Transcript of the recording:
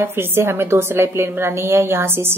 फिर से हमें 2 सिलाई प्लेन बनानी है। यहाँ से।